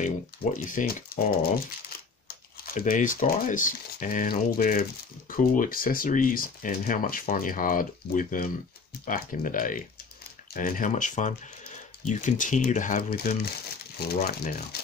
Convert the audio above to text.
What you think of these guys and all their cool accessories and how much fun you had with them back in the day and how much fun you continue to have with them right now.